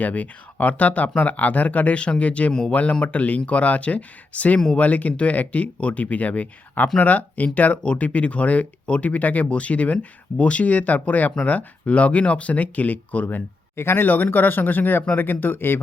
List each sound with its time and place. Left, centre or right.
0.0 s speech: left
2.5 s speech: centre
2.9 s speech: left
13.7 s speech: left
14.1 s speech: left